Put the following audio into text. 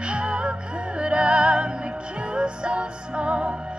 How could I make you so small?